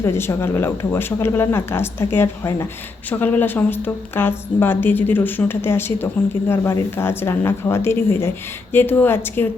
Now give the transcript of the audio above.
যে সকালবেলা উঠবো, আর সকালবেলা না কাজ থাকে আর হয় না। সকালবেলা সমস্ত কাজ বাদ দিয়ে যদি রসুন উঠাতে আসি তখন কিন্তু আর বাড়ির কাজ, রান্না খাওয়া দেরি হয়ে যায়। যেহেতু আজকে।